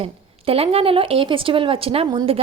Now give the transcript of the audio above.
తెలంగాణలో ఏ ఫెస్టివల్ వచ్చినా ముందుగా